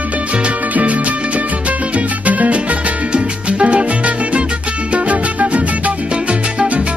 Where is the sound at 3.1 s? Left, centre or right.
Right.